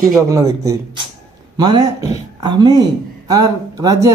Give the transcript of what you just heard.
কি স্বপ্ন দেখতে? মানে আমি আর রাজেশ।